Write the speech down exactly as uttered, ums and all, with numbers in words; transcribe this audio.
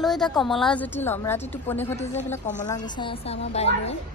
এতিয়া কমলাৰ জুতি ল'ম। ৰাতি টোপনি খতি যে এইফালে কমলা গুচাই আছে আমাৰ বাইদেৱে।